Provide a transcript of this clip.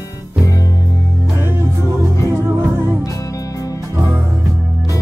Had you for a little while.